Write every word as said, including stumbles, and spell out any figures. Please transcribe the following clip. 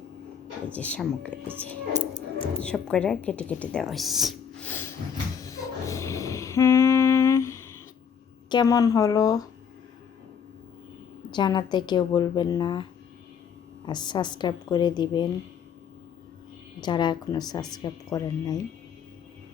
এই যে শামুকের, এই যে সব কয়টা কেটে কেটে দেওয়া হয়েছে। হুম, কেমন হলো জানাতে কেউ বলবেন না, আর সাবস্ক্রাইব করে দিবেন যারা এখনও সাবস্ক্রাইব করেন নাই।